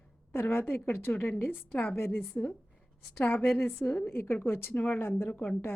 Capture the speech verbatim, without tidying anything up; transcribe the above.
తర్వాత ఇక్కడ చూడండి స్ట్రాబెర్రీస్. స్ట్రాబెర్రీస్ ఇక్కడికి వచ్చిన వాళ్ళందరూ కొంటారు.